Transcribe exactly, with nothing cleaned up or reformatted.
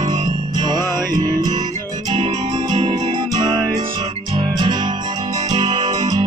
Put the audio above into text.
Crying in the moonlight somewhere.